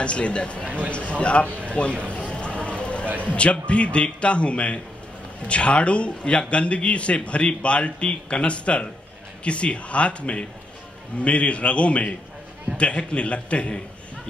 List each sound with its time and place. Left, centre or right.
0.0 s a man's voice: left
0.7 s speech: right
1.2 s a man's voice: left
2.0 s clip-clop: left
3.1 s a sound: right
3.3 s a man's voice: left